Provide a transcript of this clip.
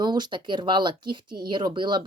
Знову ж таки рвала кіхті і робила.